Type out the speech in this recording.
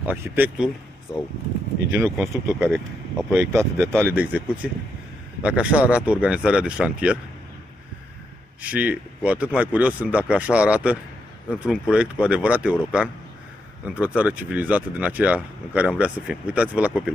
Arhitectul sau inginerul constructor care a proiectat detalii de execuție, dacă așa arată organizarea de șantier și cu atât mai curios sunt dacă așa arată într-un proiect cu adevărat european, într-o țară civilizată din aceea în care am vrea să fim. Uitați-vă la copil.